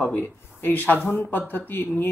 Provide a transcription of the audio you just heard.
হবে। এই সাধন পদ্ধতি নিয়ে।